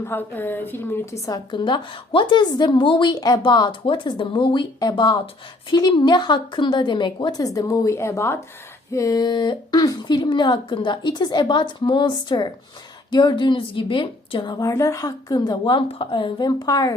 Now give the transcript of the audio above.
Film ünitesi hakkında. What is the movie about? What is the movie about? Film ne hakkında demek. What is the movie about? Film ne hakkında? It is about monster. Gördüğünüz gibi canavarlar hakkında. Vampire.